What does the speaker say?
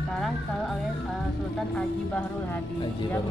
Sekarang oleh Sultan Haji Bahrul Hadi. Haji. Dia.